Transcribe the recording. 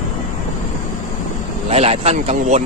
หลาย ๆ ท่านกังวล